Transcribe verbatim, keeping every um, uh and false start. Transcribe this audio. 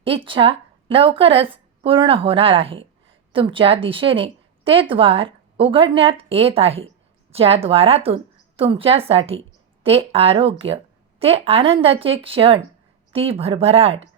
इच्छा लवकरच पूर्ण होणार आहे. तुमच्या दिशेने ते द्वार उघडण्यात येत आहे, ज्या द्वारातून तुमच्यासाठी ते आरोग्य, ते आनंदाचे क्षण, ती भरभराट.